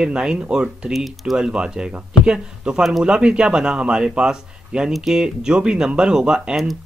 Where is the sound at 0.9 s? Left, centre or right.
Centre.